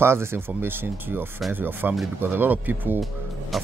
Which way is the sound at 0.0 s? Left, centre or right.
Right.